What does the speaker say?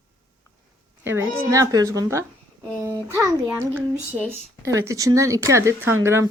Evet, ne yapıyoruz bunda? Tangram gibi bir şey. Evet, içinden 2 adet tangram.